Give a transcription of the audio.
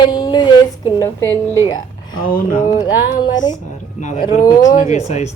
Friend చేసుకున్నా ఫ్రెండ్లీగా. అవునా? మరి. సరే, నా దగ్గరకు వచ్చిన వీసా.